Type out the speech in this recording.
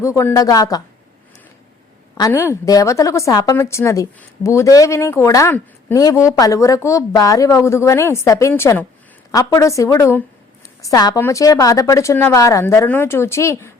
కొండగాక అని దేవతలకు శాపమిచ్చినది. భూదేవిని కూడా నీవు పలువురకు భార్య వగుదువని శపించెను. అప్పుడు శివుడు శాపముచే బాధపడుచున్న వారందరూ చూచి